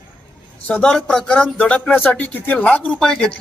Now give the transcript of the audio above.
सदर प्रकरण दडपण्यासाठी किती लाख रुपये घेतले?